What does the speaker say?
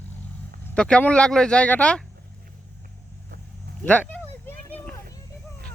তো কেমন লাগলো এই জায়গাটা?